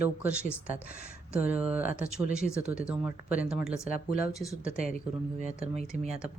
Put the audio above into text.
लवकर शिजतात. तर आता छोले शिजत होते तोपर्यंत म्हटलं चला पुलावची सुद्धा तयारी करून घेऊया. तर मग इथे मी आता.